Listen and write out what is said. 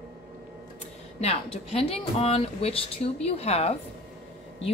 Now, depending on which tube you have, you